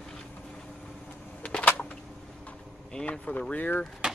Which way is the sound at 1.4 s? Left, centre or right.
Left.